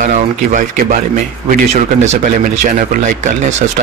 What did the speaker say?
उनकी वाइफ के बारे में। वीडियो शुरू करने से पहले मेरे चैनल को लाइक कर लें, सब्सक्राइब।